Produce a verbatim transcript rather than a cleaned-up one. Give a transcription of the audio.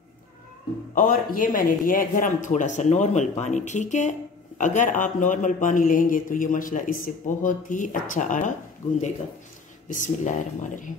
और ये मैंने लिया है गरम थोड़ा सा नॉर्मल पानी, ठीक है। अगर आप नॉर्मल पानी लेंगे तो ये माशाअल्लाह इससे बहुत ही अच्छा आटा गूंदेगा। बिस्मिल्लाहिर्रहमानिर्रहीम।